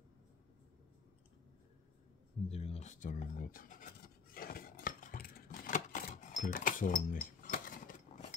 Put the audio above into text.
92 год. Коллекционный.